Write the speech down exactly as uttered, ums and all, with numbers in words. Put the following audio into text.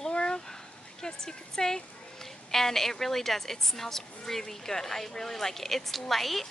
Floral, I guess you could say. And it really does. It smells really good. I really like it. It's light.